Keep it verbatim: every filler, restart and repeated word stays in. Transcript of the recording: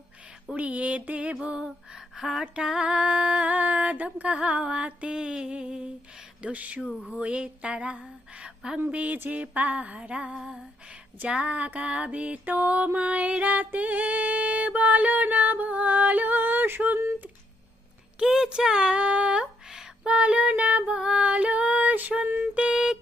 উড়িয়ে দেব হঠাৎ দমকা হাওয়াতে, দস্যু হয়ে তারা ভাঙবে যে পাহারা, জাগাবে তোমায় রাতে। বলো না বলো শুনতে কি চাও, বলো না বলো শুনতে।